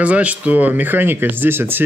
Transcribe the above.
Сказать, что механика здесь от